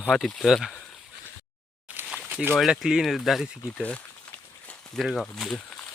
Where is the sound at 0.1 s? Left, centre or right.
Centre.